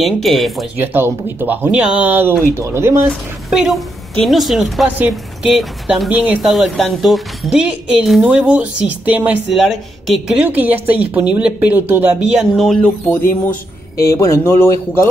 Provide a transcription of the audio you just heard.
Que pues yo he estado un poquito bajoneado y todo lo demás, pero que no se nos pase que también he estado al tanto de el nuevo sistema estelar que creo que ya está disponible, pero todavía no lo podemos, bueno, no lo he jugado.